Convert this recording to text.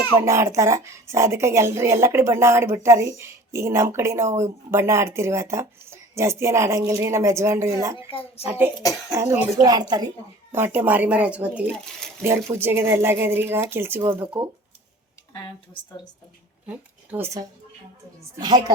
ಬಣ್ಣ ಆಡ್ತಾರೆ. ಸೊ ಅದಕ್ಕೆ ಎಲ್ಲರೂ ಎಲ್ಲ ಕಡೆ ಬಣ್ಣ ಆಡಿ ಬಿಟ್ಟಾರಿ. ಈಗ ನಮ್ಮ ಕಡೆ ನಾವು ಬಣ್ಣ ಆಡ್ತೀರಿ ಇವತ್ತು. ಜಾಸ್ತಿ ಏನು ಆಡಂಗಿಲ್ಲ ರೀ, ನಮ್ಮ ಯಜಮಾನ್ರು ಇಲ್ಲ. ಅಟೆ ಅಂದ್ರೆ ಹುಡುಗರು ಆಡ್ತಾರೆ, ನಾವು ಅಟ್ಟೆ ಮಾರಿ ಮಾರಿ ಹಚ್ಕೋತೀವಿ. ದೇವ್ರ ಪೂಜೆಗೆ ಎಲ್ಲ ಆಗ್ಯದ್ರಿ. ಈಗ ಕೆಲ್ಸಿಗೆ ಹೋಗ್ಬೇಕು. ತೋರಿಸ್ತಾರೆ. ತೋರ್ಸ ಹಾಯ್.